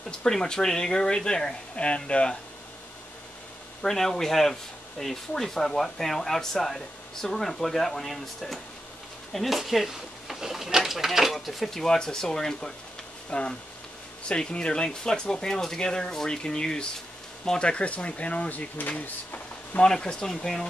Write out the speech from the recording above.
It's pretty much ready to go right there. And right now we have a 45 watt panel outside, so we're going to plug that one in instead. And this kit can actually handle up to 50 watts of solar input. So you can either link flexible panels together, or you can use multicrystalline panels, you can use monocrystalline panels.